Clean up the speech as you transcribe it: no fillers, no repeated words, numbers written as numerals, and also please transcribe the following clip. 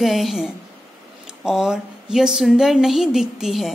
गए हैं और यह सुंदर नहीं दिखती है।